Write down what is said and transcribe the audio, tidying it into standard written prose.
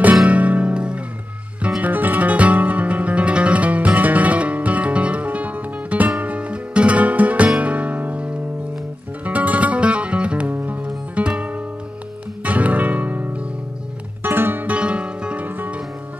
(no speech)